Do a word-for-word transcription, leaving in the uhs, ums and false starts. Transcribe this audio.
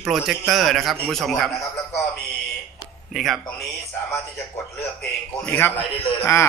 โปรเจคเตอร์นะครับคุณผู้ชมครับ นะครับ แล้วก็มี นี่ครับ ตรงนี้สามารถที่จะกดเลือกเพลงกด นี่ครับ อะไรได้เลยแล้ว อ่า